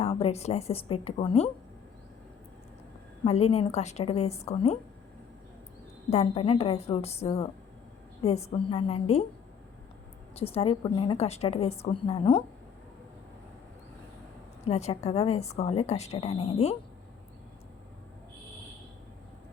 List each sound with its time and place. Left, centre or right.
0.0 s a woman's voice: left
3.2 s a woman's voice: left
6.1 s a woman's voice: left
10.3 s a woman's voice: left
14.7 s a woman's voice: left